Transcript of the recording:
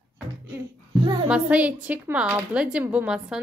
Masaya çıkma ablacığım, bu masanın.